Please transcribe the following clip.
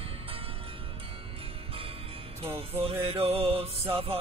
Թող որ հերոս։